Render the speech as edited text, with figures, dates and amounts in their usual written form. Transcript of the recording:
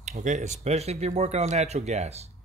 Okay, especially if you're working on natural gas.